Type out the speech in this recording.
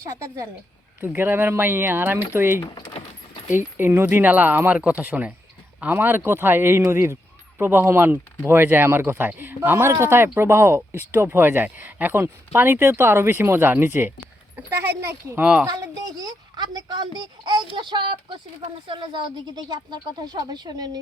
সাঁতার জানে। তো গ্রামের মাইয়া, আর আমি তো এই এই এই নদী নালা আমার কথা শোনে, আমার কথায় এই নদীর প্রবাহমান হয়ে যায়, আমার কথায় প্রবাহ স্টপ হয়ে যায়। এখন পানিতে তো আরো বেশি মজা নিচে। তাই নাকি? হ্যাঁ। তাহলে দেখি আপনি কম দি এইগুলো সব কচুরি পানা চলে যাও দেখি, দেখি আপনার কথা সবাই শোনেনি।